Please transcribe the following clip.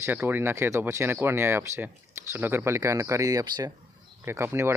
તોડી નાખે તો પછી એને કોણ ન્યાય આપશે? શું નગરપાલિકા એને કરી આપશે કે કંપનીવાળા?